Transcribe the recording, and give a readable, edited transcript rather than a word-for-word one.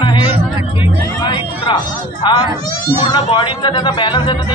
आहे की कुठलाही कुत्रा हा पूर्ण बॉडीचा त्याचा बॅलन्स आहे तो.